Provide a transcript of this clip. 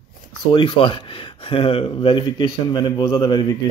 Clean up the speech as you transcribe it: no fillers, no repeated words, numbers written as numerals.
Sorry for verification, मैंने बहुत ज़्यादा वेरिफिकेशन।